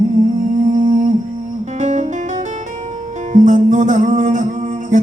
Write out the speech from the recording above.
നന്നു.